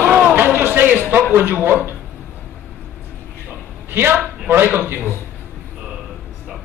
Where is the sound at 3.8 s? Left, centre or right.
Right.